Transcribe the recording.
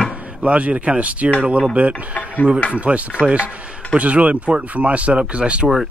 Allows you to kind of steer it a little bit, move it from place to place, which is really important for my setup because I store it